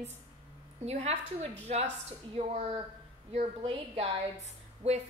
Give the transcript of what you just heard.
You have to adjust your blade guides with